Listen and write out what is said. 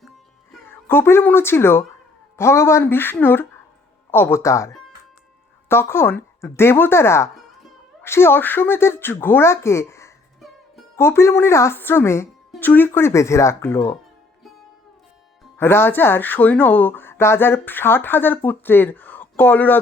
কপিল মুনি ছিল ভগবান বিষ্ণুর অবতার। তখন দেবতারা সেই অশ্বমেধের ঘোড়াকে কপিল মুনির আশ্রমে চুরি করে বেঁধে রাখল। রাজার সৈন্য ও রাজার 60,000 পুত্রের কলরব।